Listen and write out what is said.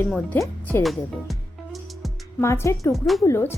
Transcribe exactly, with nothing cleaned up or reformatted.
এর মধ্যে ছেড়ে দেব। মাছের টুকরোগুলো।